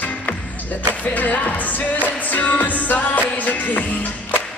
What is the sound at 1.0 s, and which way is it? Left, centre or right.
Music, left.